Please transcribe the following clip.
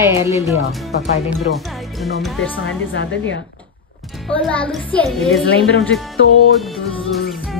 L ali, ó. Papai lembrou. O nome personalizado ali, ó. Olá, Luciana. Eles lembram de todos os